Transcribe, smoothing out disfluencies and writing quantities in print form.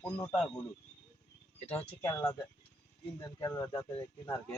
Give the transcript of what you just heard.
পূর্ণটা হলুদ। এটা হচ্ছে কেরালা, ইন্ডিয়ান কেরালা জাতের একটি নারকেল।